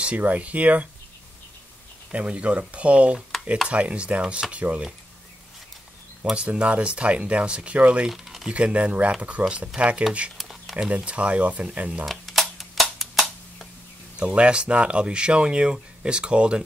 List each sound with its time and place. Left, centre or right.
0.0 s speech: right
2.1 s speech: right
3.2 s stir: centre
3.6 s speech: right
6.3 s speech: centre
8.1 s a sound: centre
8.5 s speech: right
10.3 s a sound: centre
11.1 s speech: right
12.1 s a sound: centre
14.1 s speech: centre